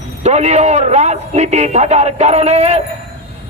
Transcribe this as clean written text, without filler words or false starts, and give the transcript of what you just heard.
দলীয় রাজনীতি থাকার কারণে।